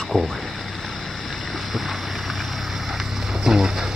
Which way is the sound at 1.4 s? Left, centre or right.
Centre.